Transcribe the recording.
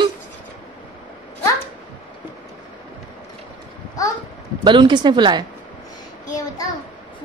Balloon किसने फुलाया? ये बताओ।